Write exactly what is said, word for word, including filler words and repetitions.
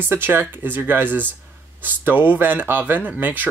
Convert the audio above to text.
To check is your guys' stove and oven. Make sure